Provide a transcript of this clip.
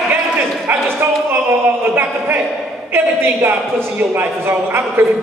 Got this. I just told Dr. Pat, everything God puts in your life is always, I don't care if you